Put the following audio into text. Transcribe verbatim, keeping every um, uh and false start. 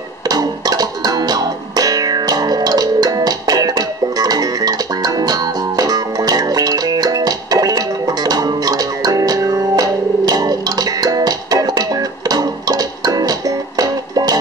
(no speech)